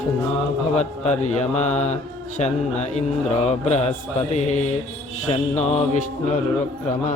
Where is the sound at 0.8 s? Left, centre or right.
Left.